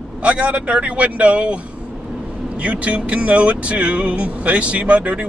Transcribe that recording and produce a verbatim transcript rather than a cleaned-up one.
I got a dirty window. YouTube can know it too. They see my dirty